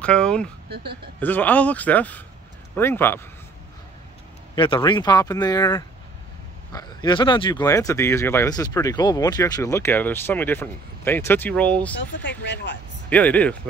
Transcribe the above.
Cone. Is this one? Oh, look, Steph. A ring pop. You got the ring pop in there. You know, sometimes you glance at these and you're like, this is pretty cool. But once you actually look at it, there's so many different things. Tootsie Rolls. Those look like Red Hots. Yeah, they do.